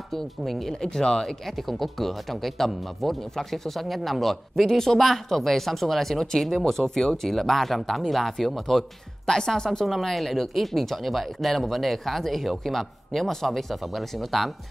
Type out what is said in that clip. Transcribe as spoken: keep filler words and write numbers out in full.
Chứ mình nghĩ là ích rờ, ích ét thì không có cửa trong cái tầm mà vote những flagship xuất sắc nhất năm rồi. Vị trí số ba thuộc về Samsung Galaxy Note chín với một số phiếu chỉ là ba trăm tám mươi ba phiếu mà thôi. Tại sao Samsung năm nay lại được ít bình chọn như vậy? Đây là một vấn đề khá dễ hiểu khi mà nếu mà so với sản phẩm Galaxy Note tám.